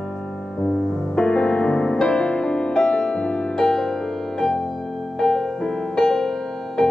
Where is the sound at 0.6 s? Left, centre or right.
Centre.